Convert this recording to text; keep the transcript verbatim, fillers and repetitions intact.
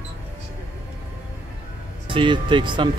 See, it takes some